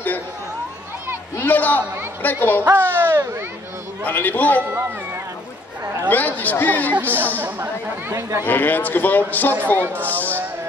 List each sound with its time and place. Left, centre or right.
1.4 s speech: left
2.7 s speech: right
4.0 s speech: left
6.0 s speech: left
7.0 s speech: right
7.6 s speech: right
8.5 s speech: left